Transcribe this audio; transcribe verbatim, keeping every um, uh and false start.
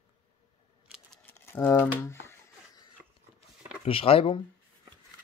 Ähm, Beschreibung.